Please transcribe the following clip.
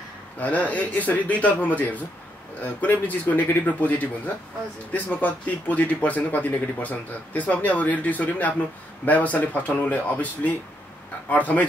होइन, यसरी दुईतर्फमा चाहिँ हेर्छु। कुनै पनि चिजको नेगेटिभ र पोजिटिभ हुन्छ। त्यसमा कति पोजिटिभ पर्सेन्ट, कति नेगेटिभ पर्सेन्ट हुन्छ। त्यसमा पनि अब रियालिटी सोले पनि आफ्नो व्यवसायले फस्टाउनुले अभियसली अर्थमै।